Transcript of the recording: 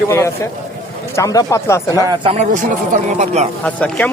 আছে, চামড়া পাতলা আছে না? হ্যাঁ, চামড়া রসুন আছে, চামড়া পাতলা। আচ্ছা, কেমন?